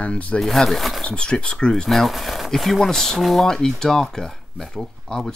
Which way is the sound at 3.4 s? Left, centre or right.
Centre.